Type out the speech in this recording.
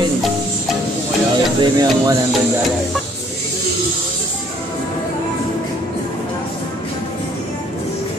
Ay, premium $100.